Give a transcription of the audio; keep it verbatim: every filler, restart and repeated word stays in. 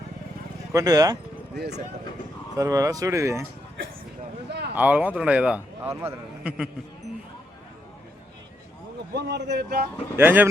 కొంటివా? సరిపోరా చూడివి. ఆవులు మాత్రం ఉన్నాయి కదా. అవును మాత్రం. ఏం చెప్పిన?